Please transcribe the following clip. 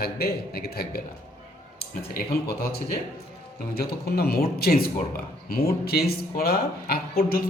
থাকবে নাকি থাকবে না? আচ্ছা, এখন কথা হচ্ছে যে তুমি যতক্ষণ না মোড চেঞ্জ করবা, মোড চেঞ্জ করা আগ পর্যন্ত।